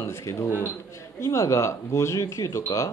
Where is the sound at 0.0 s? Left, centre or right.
Left.